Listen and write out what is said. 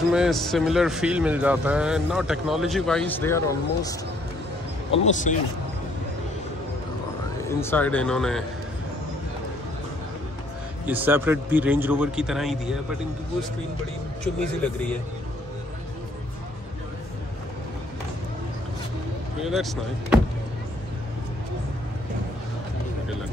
में similar feel मिल जाता है। Now technology wise they are almost same. Inside इन्होंने ये सेपरेट भी रेंज रोवर की तरह ही दिया है, बट इनकी वो स्क्रीन बड़ी चुन्नी सी लग रही है। Yeah, that's nice.